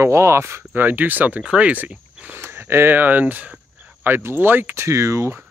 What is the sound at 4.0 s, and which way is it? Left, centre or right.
Speech, right.